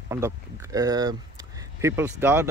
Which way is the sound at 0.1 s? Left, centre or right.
Centre.